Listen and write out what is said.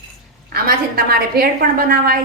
આમાંથી તમારે ભેળ પણ બનાવાય.